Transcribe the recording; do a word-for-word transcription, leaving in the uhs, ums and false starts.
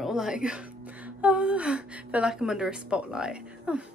Like, oh, I feel like I'm under a spotlight. Oh.